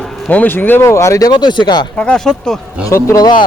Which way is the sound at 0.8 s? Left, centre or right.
Left.